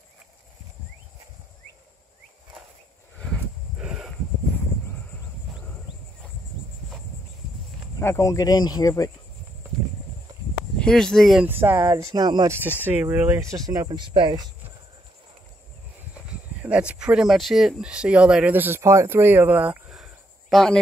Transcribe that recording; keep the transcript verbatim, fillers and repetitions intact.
Not gonna get in here, but here's the inside. It's not much to see, really. It's just an open space. That's pretty much it. See y'all later. This is part three of uh, Botany.